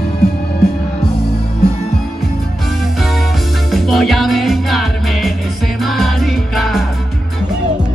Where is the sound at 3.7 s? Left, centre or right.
Centre.